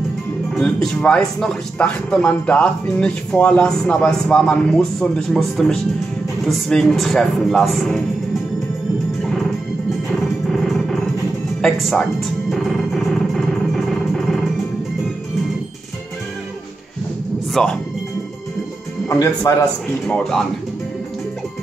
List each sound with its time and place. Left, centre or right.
0.6 s a man's voice: centre
9.2 s music: centre
17.5 s speech: centre
19.0 s speech: left